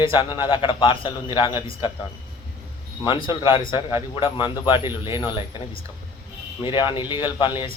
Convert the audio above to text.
చేసి అన్న నాది అక్కడ పార్సల్ ఉంది రాగా తీసుకొస్తాను. మనుషులు రారు సార్, అది కూడా మందు బాటిలు లేని వాళ్ళు అయితేనే తీసుకపోతారు. మీరు ఏమైనా ఇల్లీగల్ పనులు చేసి.